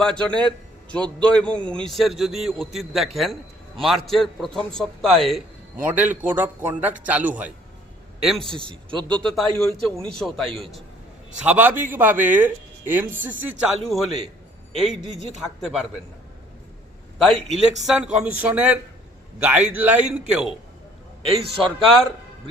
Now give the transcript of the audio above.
নির্বাচনের 14 এবং 19-এর যদি অতীত দেখেন, মার্চের প্রথম সপ্তাহে model code of conduct চালু হয়, এমসিসি। 14-তে তাই হয়েছে, 19-এও তাই হয়েছে। স্বাভাবিকভাবে এমসিসি চালু হলে এই ডিজি থাকতে পারবেন না। তাই ইলেকশন কমিশনের গাইডলাইনকেও এই সরকার।